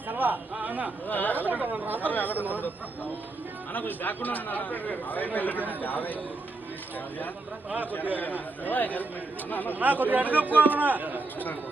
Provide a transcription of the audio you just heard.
కొద్దిగా.